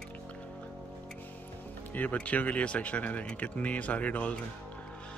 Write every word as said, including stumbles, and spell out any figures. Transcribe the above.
ये बच्चियों के लिए सेक्शन है, देखें कितनी सारी डॉल्स हैं।